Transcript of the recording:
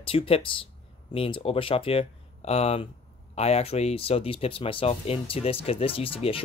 2 pips means Orbashop here. I actually sewed these pips myself into this because this used to be a